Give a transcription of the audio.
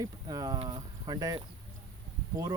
అంటే పూర్వం.